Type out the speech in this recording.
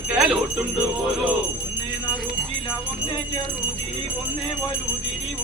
ലോട്ടുണ്ട് പോലോ. ഒന്നേ നറുക്കില, ഒന്നേ ചെറുതിരി, ഒന്നേ വലുതിരി.